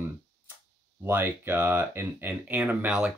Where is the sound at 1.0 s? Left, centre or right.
Right.